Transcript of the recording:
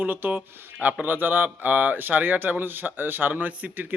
মূলত আপনারা যারা 8:30 এবং 9:30 শিফটের।